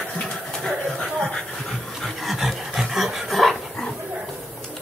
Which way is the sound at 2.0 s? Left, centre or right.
Centre.